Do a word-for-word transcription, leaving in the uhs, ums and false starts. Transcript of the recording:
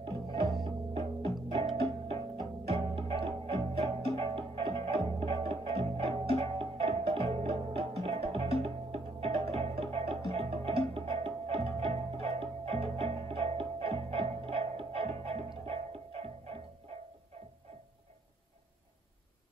(no speech)